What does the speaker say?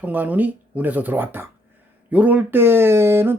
천간운이 운에서 들어왔다. 요럴 때는.